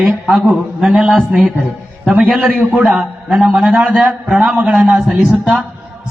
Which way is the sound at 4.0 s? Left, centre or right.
Centre.